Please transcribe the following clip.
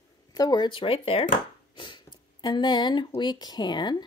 the words right there. And then we can